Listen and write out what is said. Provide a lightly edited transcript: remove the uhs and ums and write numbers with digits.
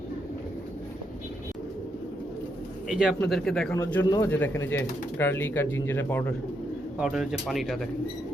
এই যে আপনাদেরকে দেখানোর জন্য যে দেখেন, এই যে গার্লিক আর জিঞ্জারের পাউডারের যে পানিটা দেখেন।